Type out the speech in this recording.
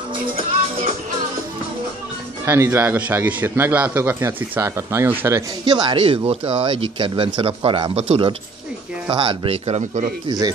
Henny drágaság is jött meglátogatni a cicákat, nagyon szeret. Ja, várj, ő volt a egyik kedvenced a karámba, tudod? Igen. A Heartbreaker, amikor ott izé.